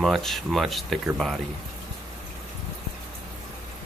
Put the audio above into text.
Much, much thicker body.